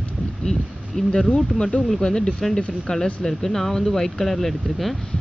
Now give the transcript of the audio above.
இந்த ரூட் மட்டும் உங்களுக்கு வந்து டிஃப்ரெண்ட் டிஃப்ரெண்ட் கலர்ஸில் இருக்குது. நான் வந்து ஒயிட் கலரில் எடுத்திருக்கேன்.